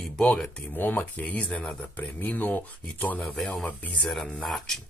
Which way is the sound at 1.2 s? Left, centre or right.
Left.